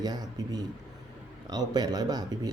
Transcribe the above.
ยากพี่ๆเอา800 บาทพี่ๆ